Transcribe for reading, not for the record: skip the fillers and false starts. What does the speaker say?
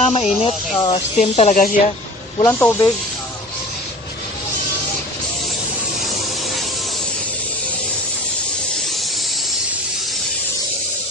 Mainit. Steam talaga siya. Walang tubig.